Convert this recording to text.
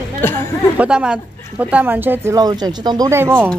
Bố ta mà chơi từ lâu chẳng chỉ tông đủ đây không?